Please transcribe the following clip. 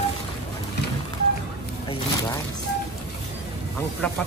Ayun guys. Ang